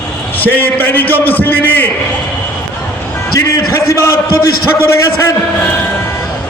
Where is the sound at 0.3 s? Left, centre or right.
Left.